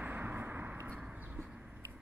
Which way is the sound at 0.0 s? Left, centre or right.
Right.